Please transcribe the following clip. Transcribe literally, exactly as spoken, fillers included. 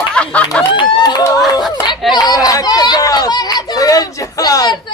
একটা chance, second chance.